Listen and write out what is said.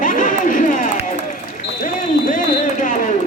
এবং গোল হয়ে গেল।